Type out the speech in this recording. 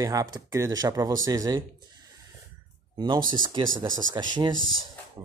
Bem rápido que eu queria deixar para vocês aí. Não se esqueça dessas caixinhas.